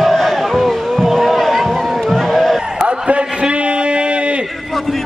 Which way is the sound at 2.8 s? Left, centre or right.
Right.